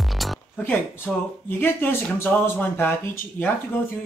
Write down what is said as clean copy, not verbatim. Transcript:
Okay, so you get this, it comes all as one package. You have to go through